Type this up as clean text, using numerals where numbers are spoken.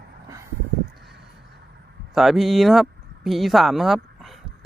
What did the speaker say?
สาย PE นะครับ PE 3นะครับ